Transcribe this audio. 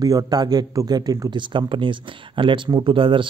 Be your target to get into these companies. And let's move to the other.